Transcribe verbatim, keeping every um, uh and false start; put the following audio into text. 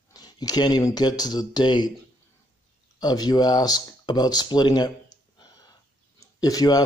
You can't even get to the date of you ask about splitting it. If you ask.